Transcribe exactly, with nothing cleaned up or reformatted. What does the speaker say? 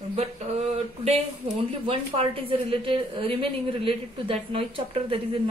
But uh, today only one part is related uh, remaining related to that noise chapter, that is the.